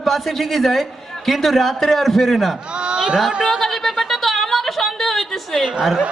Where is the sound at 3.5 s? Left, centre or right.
Centre.